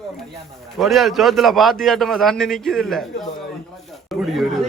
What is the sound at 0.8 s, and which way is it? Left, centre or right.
A man's voice, centre.